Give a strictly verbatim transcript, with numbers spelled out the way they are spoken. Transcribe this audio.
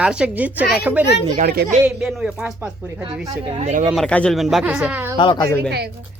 હર્ષક જીત છે કઈ ખબર જ નહીં, કારણ કે બે બેનું એ પાંચ પાંચ પૂરી ખાધી વીસ સેકન્ડ અંદર. હવે અમારે કાજલબેન બાકી છે. હાલો કાજલબેન.